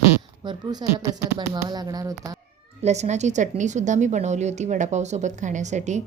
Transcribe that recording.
भरपूर सारा प्रसाद बनवावा लागणार होता. लसणाची चटणीसुद्धा मी बनवली होती वडापावसोबत खाण्यासाठी.